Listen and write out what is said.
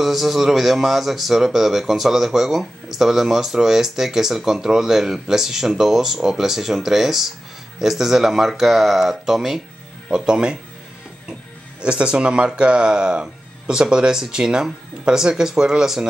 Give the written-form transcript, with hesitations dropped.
Este es otro video más de accesorio de consola de juego. Esta vez les muestro este que es el control del PlayStation 2 o PlayStation 3. Este es de la marca Tomy o Tome. Esta es una marca, pues se podría decir china. Parece que fue relacionada.